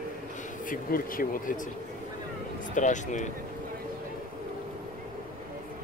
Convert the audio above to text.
Фигурки вот эти страшные.